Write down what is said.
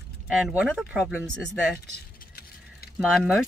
And one of the problems is that my